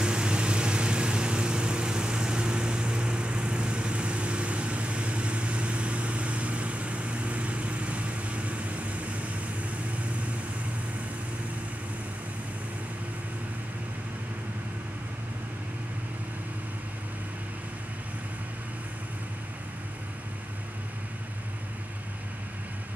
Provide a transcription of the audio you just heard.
(no speech)